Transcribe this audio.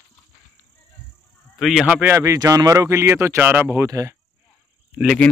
तो यहाँ पे अभी जानवरों के लिए तो चारा बहुत है, लेकिन।